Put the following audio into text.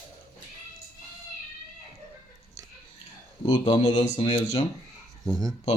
Bu damladan sana yazacağım.